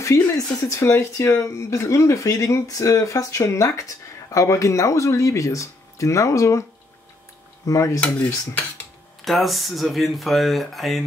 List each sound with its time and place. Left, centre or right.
0.0 s speech: left
7.6 s speech: left
9.2 s speech: centre